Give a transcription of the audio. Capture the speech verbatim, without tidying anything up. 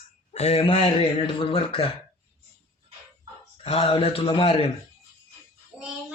ए मारे नीट बर का, हा तुला मारेन.